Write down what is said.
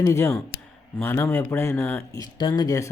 నిజం. మనం ఎప్పుడైనా ఇష్టంగా చేస్తాం.